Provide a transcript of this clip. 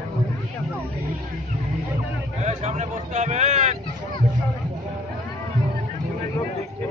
সামনে বসতে হবে।